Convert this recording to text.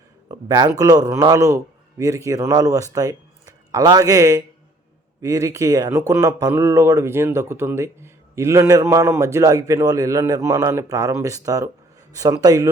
బ్యాంకులో రుణాలు వీరికి రుణాలు వస్తాయి. అలాగే వీరికి అనుకున్న పనుల్లో కూడా విజయం దక్కుతుంది. ఇల్లు నిర్మాణం మధ్యలో ఆగిపోయిన వాళ్ళు ఇళ్ళ నిర్మాణాన్ని ప్రారంభిస్తారు. సొంత ఇల్లు.